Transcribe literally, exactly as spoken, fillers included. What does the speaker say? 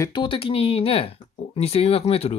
血統的にね、にせんよんひゃくメートル。